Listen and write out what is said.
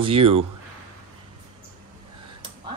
View.